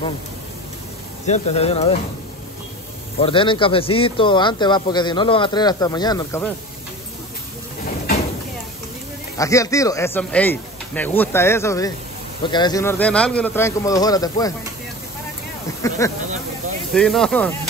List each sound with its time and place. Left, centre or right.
1.2 s speech: left
3.2 s speech: centre
9.4 s speech: centre
15.8 s speech: centre